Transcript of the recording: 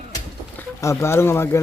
பாருங்க மக்கள்.